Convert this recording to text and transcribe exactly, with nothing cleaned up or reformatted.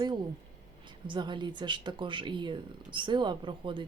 Силу. Взагалі, це ж також і сила проходить.